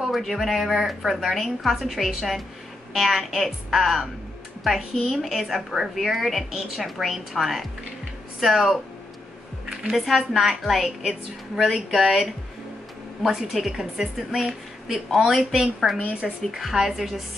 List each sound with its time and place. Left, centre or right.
0.0 s a woman's voice: centre
9.9 s a woman's voice: centre
12.0 s a woman's voice: centre
15.5 s a woman's voice: centre
16.5 s a woman's voice: centre